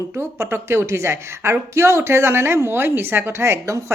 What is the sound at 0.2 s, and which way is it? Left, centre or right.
A woman's voice, right.